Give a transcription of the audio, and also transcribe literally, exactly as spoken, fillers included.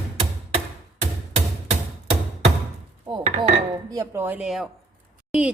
โอ้โห เรียบร้อยแล้ว ที่